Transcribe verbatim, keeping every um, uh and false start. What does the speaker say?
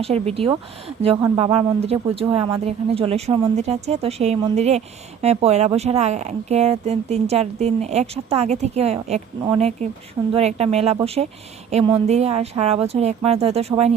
মাসের ভিডিও, যখন বাবার মন্দিরে পুজো হয়। আমাদের এখানে জলেশ্বর মন্দির আছে, তো সেই মন্দিরে পয়লা বৈশাখের আগে তিন চার দিন, এক সপ্তাহ আগে থেকে এক অনেক সুন্দর একটা মেলা বসে এই মন্দিরে। আর সারা বছর এক মাস ধরে তো সবাই।